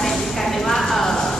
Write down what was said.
กลายเป็นว่า